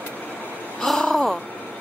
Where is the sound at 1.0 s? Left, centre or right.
Centre.